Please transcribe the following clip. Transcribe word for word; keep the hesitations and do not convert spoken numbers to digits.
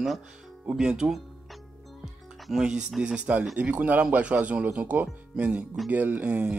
Nan, oubyen tou, mwen jis dezenstale. Epi kounya la, m pral chwazi yon lòt ankò, men ni Google.